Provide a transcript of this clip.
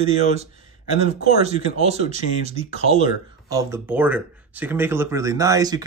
Videos. And then of course you can also change the color of the border. So you can make it look really nice. You